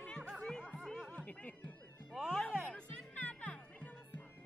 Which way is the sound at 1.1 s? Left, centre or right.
Left.